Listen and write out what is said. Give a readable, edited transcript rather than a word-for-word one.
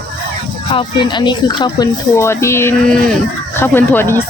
ข้าวฟืน อันนี้คือข้าวฟืนถั่วดิน ข้าวฟืนถั่วดิน